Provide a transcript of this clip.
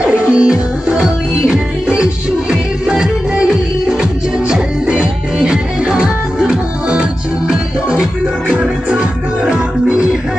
लड़कियां कोई है टिश्यू पेपर नहीं जो चल देते हैं हाथ पोंछ कर। तो कितना खर्चा कराती है।